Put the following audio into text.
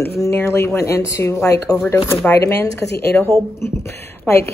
Nearly went into like overdose of vitamins because he ate a whole, like.